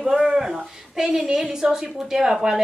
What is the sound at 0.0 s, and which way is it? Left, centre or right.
A woman's voice, centre.